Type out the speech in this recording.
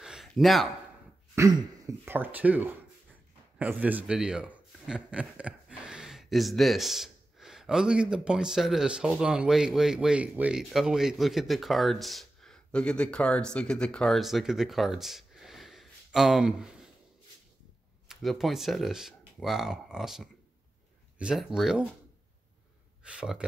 Now, part two of this video is this. Oh, look at the poinsettias. Hold on. Wait, wait, wait, wait. Oh, wait. Look at the cards. Look at the cards. Look at the cards. Look at the cards. The poinsettias. Wow. Awesome. Is that real? Fuck.